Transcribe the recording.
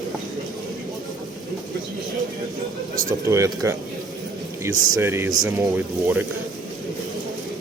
Статуетка із серії "Зимовий дворик".